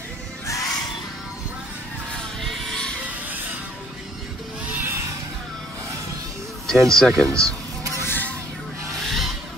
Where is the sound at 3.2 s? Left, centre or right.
Right.